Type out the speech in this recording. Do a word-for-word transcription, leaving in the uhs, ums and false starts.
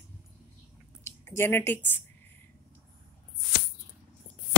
Genetics.